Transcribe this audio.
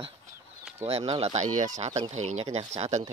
Của em nó là tại xã Tân Thiền nha cả nhà, xã Tân.